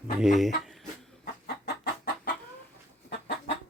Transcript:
İyi.